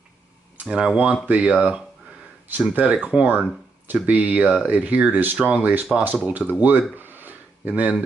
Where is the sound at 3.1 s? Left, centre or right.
Right.